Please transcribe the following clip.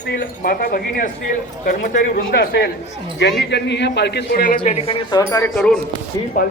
असतील, माता भगिनी असतील, कर्मचारी वृंद असेल, ज्यांनी ज्यांनी ह्या पालखी सोहळ्याला त्या ठिकाणी सहकार्य करून ही पालखी.